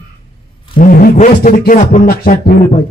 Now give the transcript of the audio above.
ही गोष्ट देखील आपण लक्षात ठेवली पाहिजे.